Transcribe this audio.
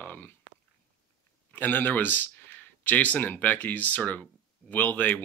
And then there was Jason and Becky's sort of will they,